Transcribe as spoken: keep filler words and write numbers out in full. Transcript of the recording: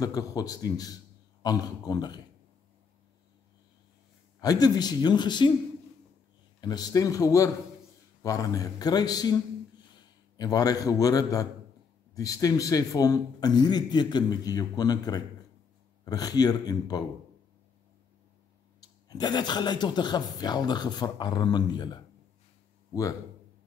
Godsdiens aangekondig het. Hy het 'n visioen gesien en 'n stem gehoor waarin hy 'n kruis sien en waar hy gehoor het dat die stem sê vir hom, in hierdie teken moet jy jou koninkryk regeer en bou. En dit het gelei tot 'n geweldige verarming, julle. Hoor.